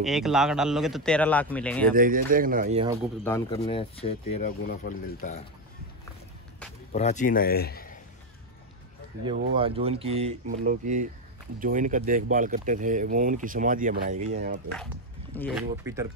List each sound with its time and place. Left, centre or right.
0.0 s a man's voice: centre
2.0 s speech: right
3.3 s speech: centre
6.9 s a man's voice: left
9.2 s speech: centre
15.3 s a man's voice: centre
15.8 s speech: centre